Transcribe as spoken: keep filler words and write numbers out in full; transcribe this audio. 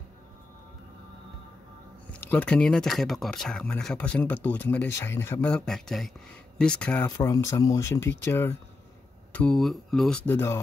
รถคันนี้น่าจะเคยประกอบฉากมานะครับ เพราะฉะนั้นประตูจึงไม่ได้ใช้นะครับ ไม่ต้องแปลกใจ This car from some motion picture to lose the door.